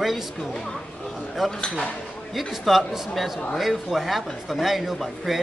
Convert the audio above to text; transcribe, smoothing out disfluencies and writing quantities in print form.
Grade school, elementary school, you can stop this mess way before it happens. Because now you know about credit.